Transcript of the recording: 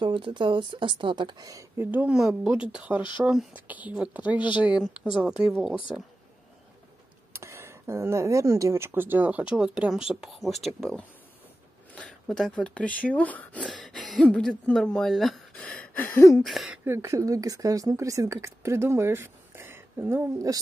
Вот это вот остаток. И думаю, будет хорошо такие вот рыжие золотые волосы. Наверное, девочку сделаю. Хочу вот прям, чтобы хвостик был. Вот так вот пришью, и будет нормально. Как многие скажут, ну, Кристина, как ты придумаешь? Ну,